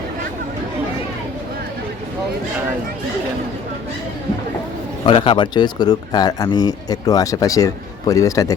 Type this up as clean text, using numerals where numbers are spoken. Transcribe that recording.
ওরা খাবার চয়েস করুক, আর আমি একটু আশেপাশের পরিবেশটা।